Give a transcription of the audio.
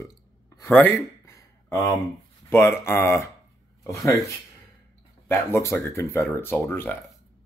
Right? But like, that looks like a Confederate soldier's hat.